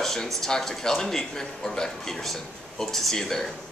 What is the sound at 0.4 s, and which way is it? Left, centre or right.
Speech, centre.